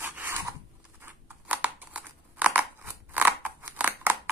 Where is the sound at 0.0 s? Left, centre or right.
Centre.